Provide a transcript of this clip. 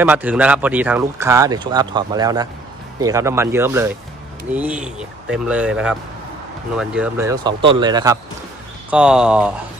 มาถึงนะครับ พอดีทางลูกค้าเนี่ยโช้คอัพถอดมาแล้วนะ นี่ครับน้ำมันเยิ้มเลย นี่เต็มเลยนะครับ น้ำมันเยิ้มเลยทั้งสองต้นเลยนะครับ ก็